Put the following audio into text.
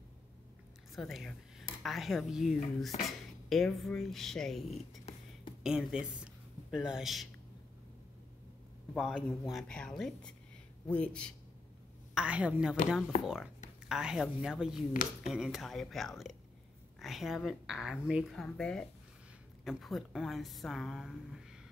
So there, I have used every shade in this blush volume 1 palette, which I have never done before. I have never used an entire palette. I haven't. I may come back and put on some.